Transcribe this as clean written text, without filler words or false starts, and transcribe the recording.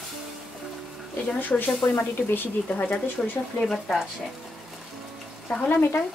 এই জন্য সরিষার পরিমাণটা একটু বেশি দিতে হয় যাতে সরিষার ফ্লেভারটা আসে। তাহলে আমি এটা